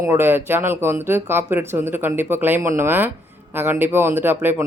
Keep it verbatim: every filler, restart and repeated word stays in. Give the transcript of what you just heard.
உங்களோட சேனலுக்கு வந்துட்டு காப்பிரைட்ஸ் வந்துட்டு கண்டிப்பாக க்ளைம் பண்ணுவேன். நான் கண்டிப்பாக வந்துட்டு அப்ளை பண்ணுவேன்.